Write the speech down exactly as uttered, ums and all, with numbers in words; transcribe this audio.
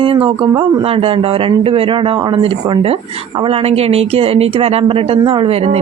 നോക്കുമ്പോൾ കണ്ടോ, രണ്ടുപേരും അവിടെ ഉണർന്നിരിപ്പുണ്ട്. അവളാണെങ്കിൽ എണീക്ക് എണീറ്റ് വരാൻ പറഞ്ഞിട്ടൊന്നും അവൾ വരുന്നില്ല.